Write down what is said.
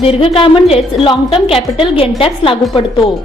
दीर्घकाळ म्हणजेच long term capital gain tax लागू पडतो.